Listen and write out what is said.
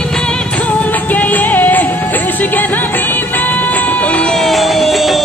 में झूम के ये इश्क नबी में।